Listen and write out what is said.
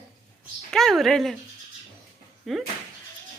काय हो राहिलं? हं?